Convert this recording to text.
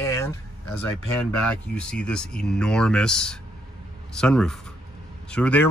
And as I pan back, you see this enormous sunroof. So there.